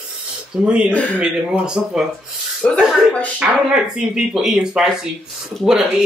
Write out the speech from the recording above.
The more you look at me, the more I suffer. What was the hard question? I don't like seeing people eating spicy when I'm eating.